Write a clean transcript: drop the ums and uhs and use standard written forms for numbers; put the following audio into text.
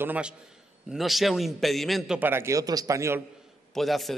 Autónomas no sea un impedimento para que otro español pueda acceder.